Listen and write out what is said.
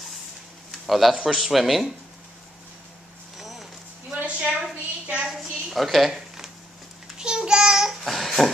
Oh, that's for swimming. You want to share with me, Jazzy? Okay. Finger.